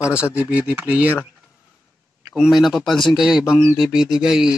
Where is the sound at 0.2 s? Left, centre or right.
Centre.